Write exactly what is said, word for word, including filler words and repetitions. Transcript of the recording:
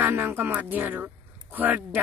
ମାନଙ୍କ ମଧ୍ୟରୁ ଖୋର୍ଦ୍ଧା।